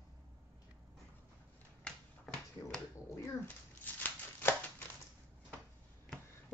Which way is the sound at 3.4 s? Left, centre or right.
Left.